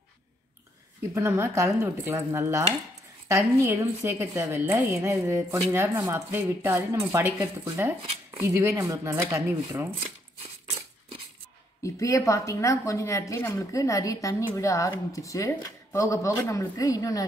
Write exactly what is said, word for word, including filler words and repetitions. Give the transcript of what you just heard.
இப்போ நம்ம கலந்து விட்டுக்கலாம். நல்லா தண்ணி எதுவும் சேர்க்க தேவையில்லை. ஏன்னா இது கொஞ்ச நேரம் நம்ம அப்படியே விட்டாலே நம்ம படைக்கிறதுக்குள்ளே இதுவே நம்மளுக்கு நல்லா தண்ணி விட்டுரும். இப்பயே பார்த்தீங்கன்னா கொஞ்ச நேரத்துலேயே நம்மளுக்கு நிறைய தண்ணி விட ஆரம்பிச்சிருச்சு. போக போக நம்மளுக்கு இன்னும்